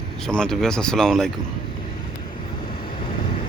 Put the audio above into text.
সম্মানিত ভিউয়ার্স, আসসালামু আলাইকুম।